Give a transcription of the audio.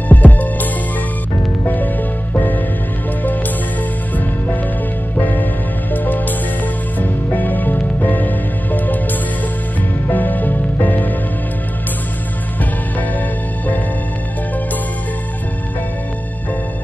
(no speech)